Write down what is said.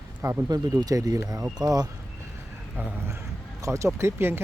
พาเพื่อนๆไปดูเจดีย์แล้วก็ ขอจบคลิปเพียงแค่